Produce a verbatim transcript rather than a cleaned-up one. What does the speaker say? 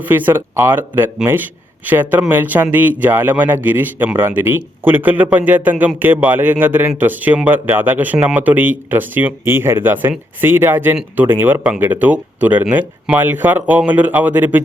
Officer R Ratmesh, ക്ഷേത്രം മേൽശാന്തി ജാലമന ഗിരീഷ് എമ്പ്രാന്തിരി, കുലുക്കല്ലൂർ പഞ്ചായത്ത് അംഗം K Balagangadharan, trustee member Radhakrishnan Ammathodi, trustee E Haridasan, C Rajan തുടങ്ങിയവർ പങ്കെടുത്തു. തുടർന്ന് മൽഹാർ ഓങ്ങല്ലൂർ അവതരിപ്പിച്ച.